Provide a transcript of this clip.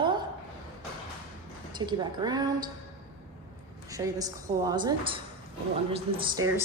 Take you back around, show you this closet, a little under the stairs.